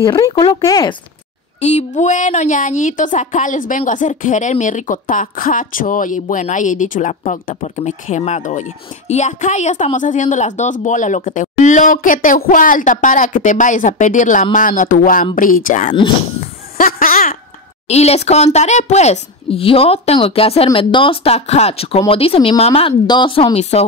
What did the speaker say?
Y rico lo que es. Y bueno, ñañitos, acá les vengo a hacer querer mi rico tacacho, oye. Y bueno, ahí he dicho la pauta porque me he quemado, oye. Y acá ya estamos haciendo las dos bolas, lo que te falta para que te vayas a pedir la mano a tu guambrilla. Y les contaré, pues, yo tengo que hacerme dos tacachos. Como dice mi mamá, dos son mis ojos.